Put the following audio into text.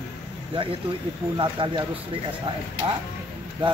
Yaitu Ibu Natalia Rusli SHMH.